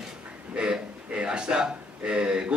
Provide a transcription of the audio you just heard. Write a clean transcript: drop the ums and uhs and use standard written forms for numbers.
明日、